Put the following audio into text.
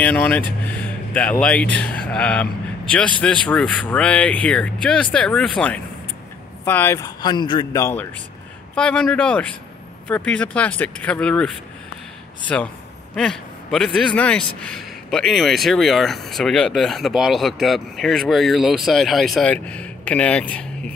On it, that light, just this roof right here, just that roof line, $500. $500 for a piece of plastic to cover the roof. So, yeah, but it is nice. But anyways, here we are. So we got the bottle hooked up. Here's where your low side, high side connect.